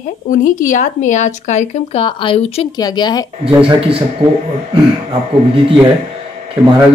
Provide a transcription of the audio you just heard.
हैं। उन्हीं की याद में आज कार्यक्रम का आयोजन किया गया है। जैसा कि सबको आपको विदित ही है कि महाराजा।